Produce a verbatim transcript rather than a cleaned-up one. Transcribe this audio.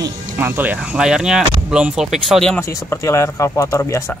Mantul ya. Layarnya belum full pixel, dia masih seperti layar kalkulator biasa.